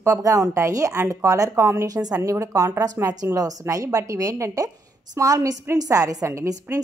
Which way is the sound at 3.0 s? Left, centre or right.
Right.